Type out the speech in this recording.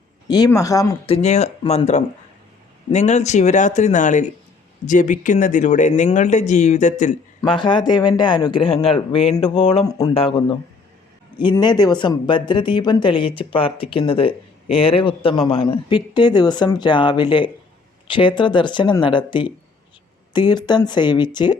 ഈ മഹാമൃത്യുഞ്ജയ മന്ത്രം നിങ്ങൾ ശിവരാത്രി നാളിൽ ജപിക്കുന്നതിലൂടെ നിങ്ങളുടെ ജീവിതത്തിൽ മഹാദേവന്റെ അനുഗ്രഹങ്ങൾ വേണ്ടുവോളം ഉണ്ടാകുന്നു. ഇന്നേ ദിവസം ഭദ്രദീപം തെളിയിച്ച് പ്രാർത്ഥിക്കുന്നത് ഏറെ ഉത്തമമാണ്. പിറ്റേ ദിവസം രാവിലെ ക്ഷേത്ര ദർശനം നടത്തി തീർത്ഥം സേവിച്ച്.